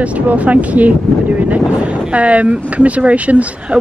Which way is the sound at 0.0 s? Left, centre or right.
Right.